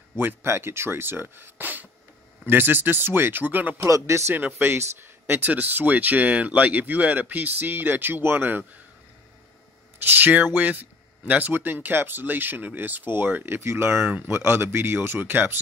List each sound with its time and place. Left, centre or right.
0.2 s speech: right
3.7 s speech: right
4.6 s speech: right
10.0 s speech: right